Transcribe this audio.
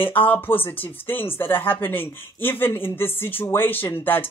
There are positive things that are happening even in this situation that